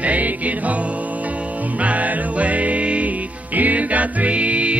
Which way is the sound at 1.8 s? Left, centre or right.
Right.